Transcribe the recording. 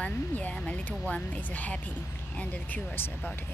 Yeah, my little one is happy and curious about.